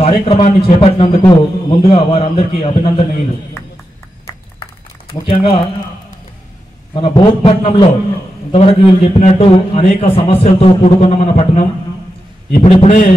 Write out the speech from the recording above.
కార్యక్రమాన్ని చేపట్టినందుకు ముందుగా వారందరికీ అభినందనీయులు. ముఖ్యంగా మన బోధ్ పట్టణంలో ఇంతవరకు వీళ్ళు చెప్పినట్టు అనేక సమస్యలతో కూడుకున్న మన పట్టణం ఇప్పుడిప్పుడే.